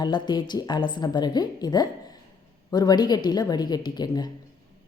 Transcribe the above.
நல்லா தேய்ச்சி அலசின பிறகு இதை ஒரு வடிகட்டியில் வடிகட்டிக்கங்க.